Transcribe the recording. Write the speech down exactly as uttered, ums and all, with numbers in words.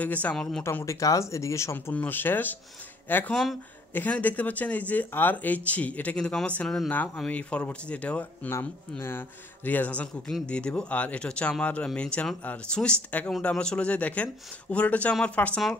হয়ে গেছে আমার মোটামুটি কাজ এদিকে সম্পূর্ণ শেষ। এখন এখানে দেখতে পাচ্ছেন এই যে আর এইচ সি, এটা কিন্তু আমার চ্যানেলের নাম, আমি পরবর্তীতে এটাও নাম রিয়াজ হাসান কুকিং দিয়ে দেবো। আর এটা হচ্ছে আমার মেইন চ্যানেল। আর সুইচ অ্যাকাউন্টে আমরা চলে যাই, দেখেন উপরে এটা হচ্ছে আমার পার্সোনাল।